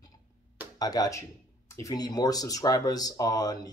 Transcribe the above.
I got you. If you need more subscribers on